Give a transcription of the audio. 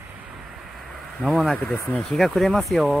まもなくですね、日が暮れますよ。